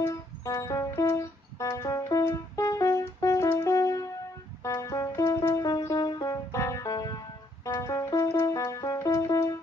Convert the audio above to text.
(no speech)